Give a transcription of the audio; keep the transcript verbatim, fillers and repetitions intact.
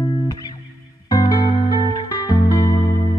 (no speech)